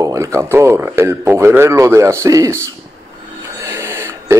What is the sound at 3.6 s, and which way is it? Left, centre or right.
Printer, right.